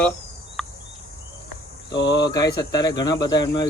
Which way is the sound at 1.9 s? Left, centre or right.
Left.